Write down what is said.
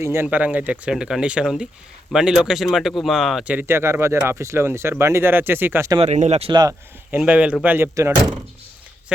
Engine పరంగా అయితే excellent condition ఉంది. బండి లొకేషన్ మటుకు మా చరిత్ర కార్ బజార్ ఆఫీస్లో ఉంది సార్. బండి ధర వచ్చేసి కస్టమర్ 2,80,000 రూపాయలు చెప్తున్నాడు.